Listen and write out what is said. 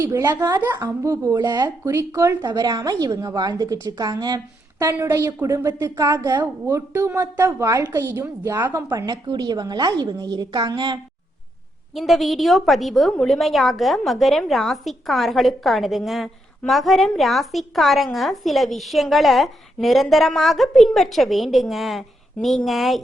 விலகாத அம்பு போல குறிக்கோள் தவறாம இவங்க வாழ்ந்துகிட்டு இருக்காங்க. தன்னுடைய குடும்பத்துக்காக ஒட்டுமொத்த வாழ்க்கையையும் தியாகம் பண்ணக்கூடியவங்களா இவங்க இருக்காங்க. இந்த வீடியோ பதிவு முழுமையாக மகரம் ராசிக்காரர்களுக்கானதுங்க. மகரம் ராசிக்காரங்க சில விஷயங்களை நிரந்தரமாக பின்பற்ற வேண்டுங்க. நீங்க